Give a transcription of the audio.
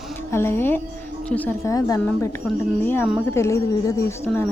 అలాగే చూసారు కదా, దండం పెట్టుకుంటుంది. అమ్మకి తెలియదు వీడియో తీస్తున్నాను.